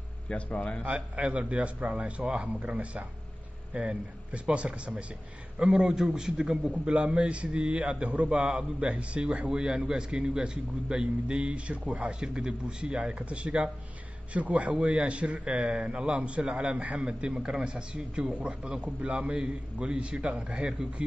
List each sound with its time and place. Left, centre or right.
0.3 s speech: left
0.8 s a man's voice: right
6.7 s a man's voice: right